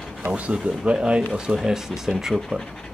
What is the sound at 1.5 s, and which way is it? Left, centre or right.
Speech, centre.